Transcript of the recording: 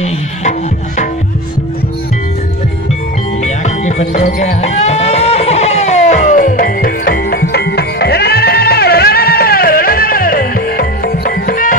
Iya, kaki bentuk ya.